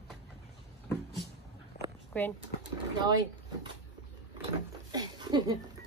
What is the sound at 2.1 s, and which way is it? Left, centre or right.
Speech, centre.